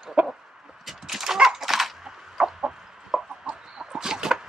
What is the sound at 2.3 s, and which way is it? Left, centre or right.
Chicken, centre.